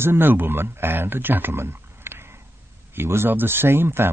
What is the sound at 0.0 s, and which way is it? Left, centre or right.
Speech, right.